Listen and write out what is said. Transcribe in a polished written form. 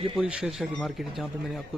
ये पूरी शेरशाह की मार्केट है जहाँ पे मैंने आपको।